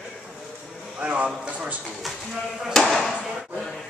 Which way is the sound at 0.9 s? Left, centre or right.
Right.